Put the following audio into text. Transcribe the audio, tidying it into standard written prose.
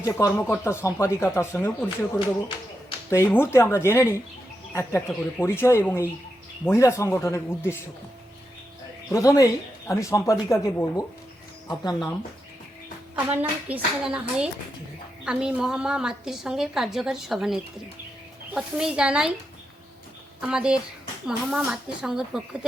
যে কর্মকর্তা সম্পাদিকা তার সঙ্গেও পরিচয় করে দেবো। তো এই মুহূর্তে আমরা জেনে নিই একটা একটা করে পরিচয় এবং এই মহিলা সংগঠনের উদ্দেশ্য কী। প্রথমেই আমি সম্পাদিকাকে বলবো, আপনার নাম? আমার নাম কৃষ্ণজানা হায়ে, আমি মহামা মাতৃসংঘের কার্যকারী সভানেত্রী। প্রথমেই জানাই আমাদের মহামা মাতৃসংঘের পক্ষ থেকে।